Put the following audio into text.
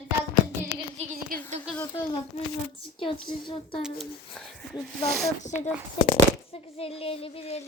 46, 47, 48, 49, 30, 61, 32, 33, 34, 36, 37, 38, 38, 50, 51,